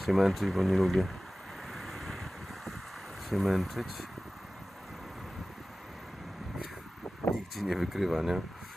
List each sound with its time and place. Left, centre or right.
0.0 s speech: centre
1.7 s vehicle: centre
3.2 s speech: centre
7.5 s speech: centre